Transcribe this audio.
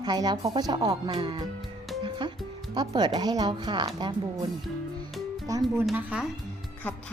ภัยแล้วเขาก็จะออกมานะคะป้าเปิดไว้ให้แล้วค่ะแต้มบุญ แต้มบุญนะคะ ขับ